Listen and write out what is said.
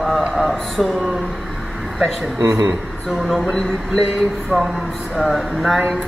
Soul passion. So normally we play from 9.